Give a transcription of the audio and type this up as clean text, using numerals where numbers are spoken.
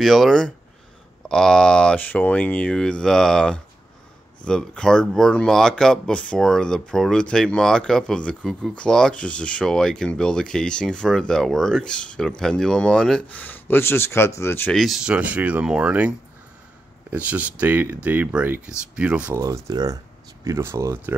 Wheeler, showing you the cardboard mock-up before the prototype mock-up of the cuckoo clock, just to show I can build a casing for it that works. It's got a pendulum on it. Let's just cut to the chase. Just want to show you the morning. It's just daybreak. It's beautiful out there. It's beautiful out there.